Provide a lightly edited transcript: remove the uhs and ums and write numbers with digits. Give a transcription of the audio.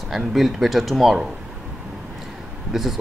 and build better tomorrow. This is